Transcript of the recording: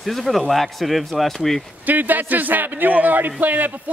This is for the laxatives last week. Dude, that just happened. You were already playing that before.